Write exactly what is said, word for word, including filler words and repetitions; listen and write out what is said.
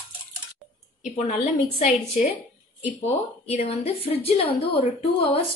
இப்போ நல்லா மிக்ஸ் ஆயிடுச்சு. இப்போ இதை வந்து ஃப்ரிட்ஜில் வந்து ஒரு டூ ஹவர்ஸ்.